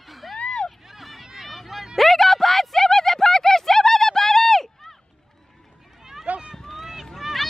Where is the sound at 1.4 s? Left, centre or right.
Centre.